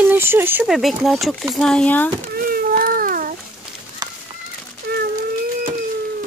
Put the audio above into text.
Şu bebekler çok güzel ya.